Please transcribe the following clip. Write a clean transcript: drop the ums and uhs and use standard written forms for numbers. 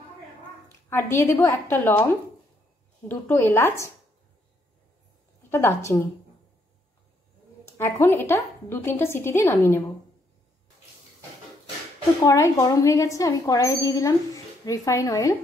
আর দিয়ে দেবো একটা লং, দুটো এলাচ, একটা দারচিনি। এখন এটা 2-3টা সিটি দিয়ে নামিয়ে নেব। তো কড়াই গরম হয়ে গেছে, আমি কড়াইয়ে দিয়ে দিলাম রিফাইন অয়েল।